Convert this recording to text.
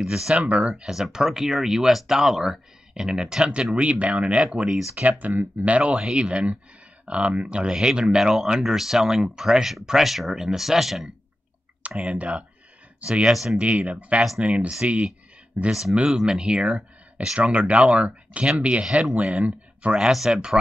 December as a perkier U.S. dollar and an attempted rebound in equities kept the metal haven, or the haven metal, under selling pressure in the session. And so, yes, indeed, fascinating to see this movement here. A stronger dollar can be a headwind for asset prices.